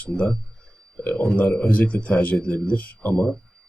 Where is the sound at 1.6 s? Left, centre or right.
Left.